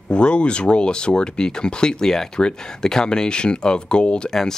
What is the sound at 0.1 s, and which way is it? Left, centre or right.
Speech, left.